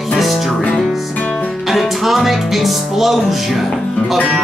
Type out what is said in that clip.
Histories. An atomic explosion of